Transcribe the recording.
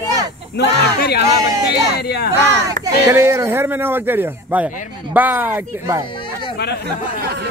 No, bacteria, bacteria. ¿Qué le dieron? ¿Gérmenes o bacterias? Vaya. Bacteria. Vaya.